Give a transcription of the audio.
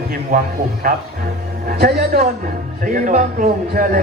ทีมวังกลุ่มครับ ชยดลทีมบางกลุ่มเชิญเลย